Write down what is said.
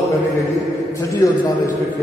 करने के लिए छठी योजना में इसको।